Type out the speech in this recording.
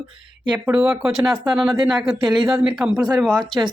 ఎప్పుడు క్వశ్చన్ వేస్తానన్నది నాకు తెలియదు. అది మీరు కంపల్సరీ వాచ్ చేస్తారు.